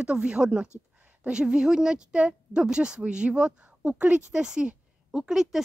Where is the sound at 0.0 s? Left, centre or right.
Centre.